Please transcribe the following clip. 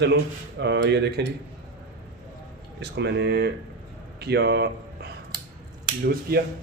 चलूँ, ये देखें जी, इसको मैंने किया लूज़ किया।